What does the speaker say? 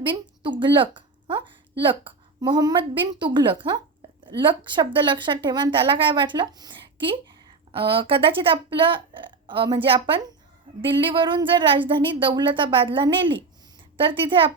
बिन तुघलक. हां, लक, मोहम्मद बिन तुघलक. हां, लक शब्द लक्षात ठेवा. आणि त्याला काय वाटलं की कदाचित आपलं म्हणजे आपण दिल्लीवरून जर राजधानी दौलताबादला नेली तर तिथे.